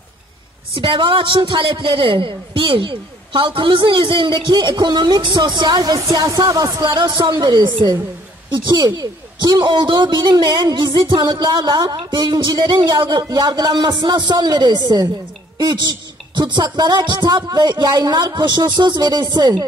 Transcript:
Sibel Balaç'ın talepleri: 1. Halkımızın üzerindeki ekonomik, sosyal ve siyasal baskılara son verilsin. 2. Kim olduğu bilinmeyen gizli tanıklarla devrimcilerin yargılanmasına son verilsin. 3. Tutsaklara kitap ve yayınlar koşulsuz verilsin.